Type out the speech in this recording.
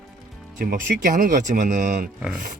지금 막 쉽게 하는 것 같지만은.